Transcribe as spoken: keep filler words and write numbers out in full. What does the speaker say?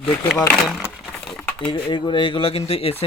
দেখতে পাচ্ছেন, এগুলো এগুলো কিন্তু এস।